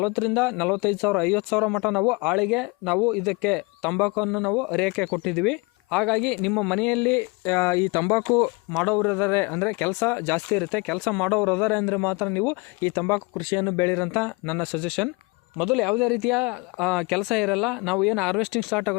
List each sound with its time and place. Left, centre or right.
0.0 s speech: centre
1.6 s speech: centre
4.2 s speech: centre
6.7 s speech: centre
7.1 s speech: left
7.9 s speech: left
8.8 s speech: centre
9.1 s speech: left
10.6 s speech: centre; by 13.2 s left
13.3 s speech: left
14.8 s speech: centre
15.5 s speech: centre
16.8 s speech: centre